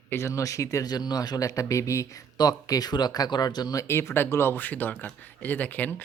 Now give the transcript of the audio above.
এই জন্য শীতের জন্য আসলে একটা বেবি ত্বককে সুরক্ষা করার জন্য এই প্রোডাক্টগুলো অবশ্যই দরকার। এই যে দেখেন।